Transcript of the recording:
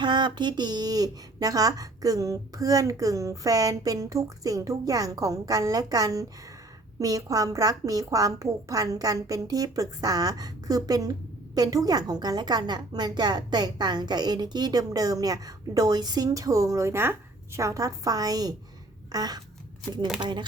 ภาพที่ดีนะคะ กึ่งเพื่อนกึ่งแฟนเป็นทุกสิ่งทุกอย่างของกันและกัน มีความรักมีความผูกพันกันเป็นที่ปรึกษาคือเป็นทุกอย่างของกันและกันน่ะมันจะแตกต่างจาก energy เดิมๆเนี่ยโดยสิ้นเชิงเลยนะ ชาวธาตุไฟ อ่ะ อีกหนึ่งใบนะคะ